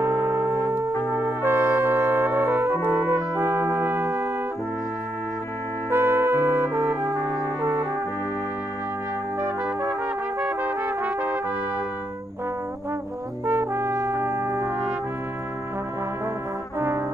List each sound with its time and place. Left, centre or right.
0.0 s music: right
1.4 s brass instrument: right
5.9 s brass instrument: right
10.4 s brass instrument: right
13.5 s brass instrument: right